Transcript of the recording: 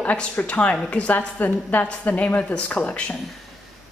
Extra Time, because that's the name of this collection.